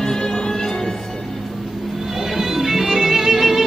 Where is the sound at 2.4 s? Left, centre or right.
Centre.